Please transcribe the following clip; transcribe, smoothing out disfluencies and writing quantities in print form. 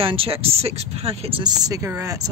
Go and check 6 packets of cigarettes.